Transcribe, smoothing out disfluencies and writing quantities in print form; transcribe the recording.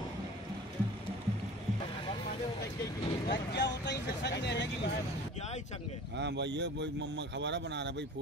हाँ भाई, ये भाई मम्मा खबरा बना रहा भाई।